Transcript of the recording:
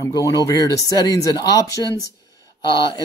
I'm going over here to settings and options. And